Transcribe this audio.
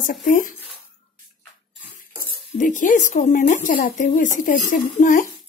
सकते हैं। देखिए इसको मैंने चलाते हुए इसी टाइप से भुना है।